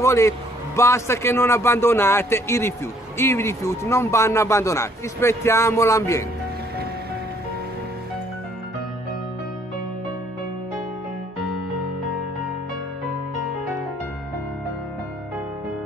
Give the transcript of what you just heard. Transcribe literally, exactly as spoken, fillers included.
Volete, basta che non abbandonate i rifiuti. I rifiuti non vanno abbandonati. Rispettiamo l'ambiente.